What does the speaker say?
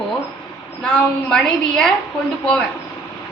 நான் உன் மனைவியை கொண்டு போவேன்.